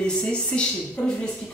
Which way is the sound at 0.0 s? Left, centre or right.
Centre.